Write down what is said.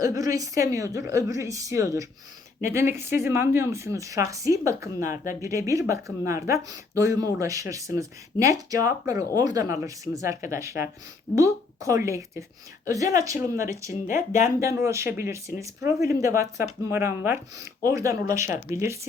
Öbürü istemiyordur, öbürü istiyordur. Ne demek istediğimi anlıyor musunuz? Şahsi bakımlarda, birebir bakımlarda doyuma ulaşırsınız. Net cevapları oradan alırsınız arkadaşlar. Bu kolektif. Özel açılımlar için de DM'den ulaşabilirsiniz. Profilimde WhatsApp numaram var. Oradan ulaşabilirsiniz.